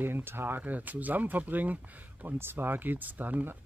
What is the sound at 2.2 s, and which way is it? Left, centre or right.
Speech, right.